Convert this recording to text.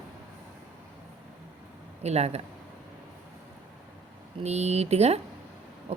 ఇలాగా నీట్గా.